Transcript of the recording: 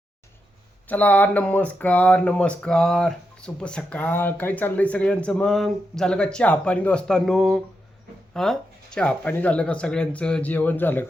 चला, नमस्कार नमस्कार, शुभ सकाळ. काय चाललंय सगळ्यांचं? मग झालं का चहा पाणी दोस्तांनो? हां, चहा पाणी झालं का सगळ्यांचं? जेवण झालं?